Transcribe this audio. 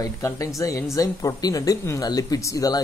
It contains enzyme, protein and lipids இதெல்லாம்.